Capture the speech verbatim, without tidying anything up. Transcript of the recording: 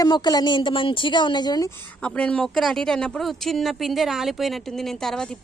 మొక్కలన్నీ ఎంత మంచిగా ఉన్నాయి చూడండి. అప్పుడు నేను మొక్కను అటు ఇటు అన్నప్పుడు చిన్న పిందె రాలిపోయినట్టుంది. నేను తర్వాత.